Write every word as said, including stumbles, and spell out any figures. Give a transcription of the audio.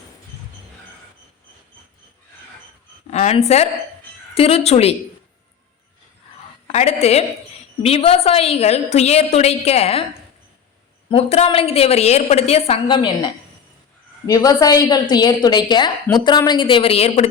Answer Tiruchuli. அடுத்து, விவசாயிகள் துயர் துடைக்க முத்துராமலிங்க தேவர் ஏற்படுத்திய சங்கம் என்ன? விவசாயிகள் துயர் துடைக்க முத்துராமலிங்க தேவர் ஏற்படுத்திய.